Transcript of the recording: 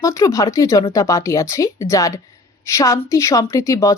একমাত্র ভারতীয় জনতা পার্টি আছে যার শান্তি সম্প্রীতি।